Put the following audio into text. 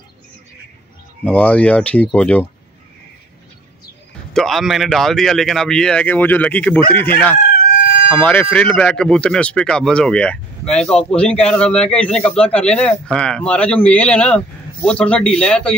नवाज यार ठीक हो जाओ। तो अब मैंने डाल दिया, लेकिन अब ये है कि वो जो लकी कबूतरी थी ना, हमारे फ्रिल बैक कबूतर ने उस पर काबज हो गया है। मैं तो आपको उस दिन कह रहा था, मैं क्या इसने कब्जा कर लेना है। हाँ। हमारा जो मेल है ना वो थोड़ा सा ढीला है, तो।